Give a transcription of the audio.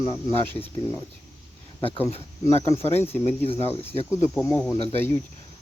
Нашій спільноті. На конференції ми дізналися, яку допомогу надають.